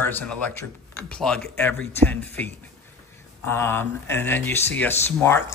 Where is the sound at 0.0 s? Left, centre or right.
Centre.